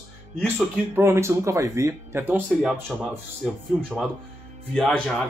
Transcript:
E isso aqui provavelmente você nunca vai ver. Tem até um seriado chamado, um filme chamado Viagem à